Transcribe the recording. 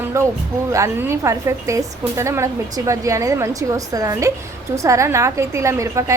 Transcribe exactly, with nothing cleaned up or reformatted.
ఉప్పు అన్నీ పర్ఫెక్ట్ వేసుకుంటేనే మనకు మిర్చి బజ్జీ అనేది మంచిగా వస్తుందండి. చూసారా, నాకైతే ఇలా మిరపకాయ.